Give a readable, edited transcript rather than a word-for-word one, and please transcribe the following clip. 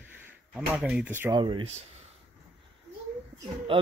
I'm not gonna eat the strawberries.